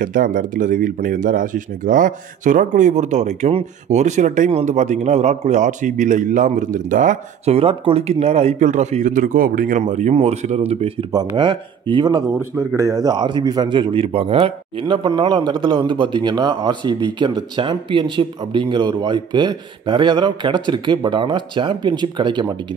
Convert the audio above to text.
அந்த இடத்துல ரிவீல் பண்ணியிருந்தார் ஆஷிஷ் நெஹ்ரா. ஸோ விராட் கோலியை பொறுத்த வரைக்கும் ஒரு சில டைம் வந்து பார்த்தீங்கன்னா விராட் கோலி ஆர்சிபியில் இல்லாமல் இருந்திருந்தா ஸோ விராட் கோலிக்கு நேரம் ஐபிஎல் ட்ராஃபி இருந்திருக்கும் அப்படிங்கிற மாதிரியும் ஒரு சிலர் வந்து பேசியிருப்பாங்க. ஈவன் அது ஒரு சிலர் கிடையாது, ஆர்சிபி ஃபேன்ஸே சொல்லியிருப்பாங்க. என்ன பண்ணாலும் அந்த இடத்துல வந்து பார்த்தீங்கன்னா ஆர்சிபிக்கு அந்த சாம்பியன்ஷிப் அப்படிங்கிற ஒரு வாய்ப்பு நிறைய தடவை கிடைச்சிருக்கு. பட் ஆனால் சாம்பியன்ஷிப் கிடைக்க மாட்டேங்குது.